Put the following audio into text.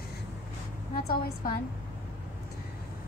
That's always fun.